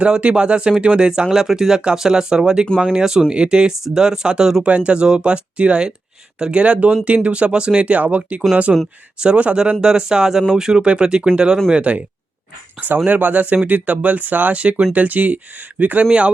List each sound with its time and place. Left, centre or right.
0.0 s speech: right
8.7 s speech: right
11.7 s speech: right
13.1 s speech: right
14.6 s speech: right
16.0 s speech: right